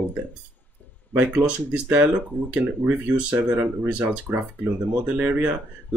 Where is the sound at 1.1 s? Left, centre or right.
Right.